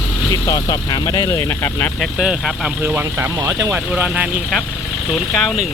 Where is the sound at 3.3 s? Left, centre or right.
Right.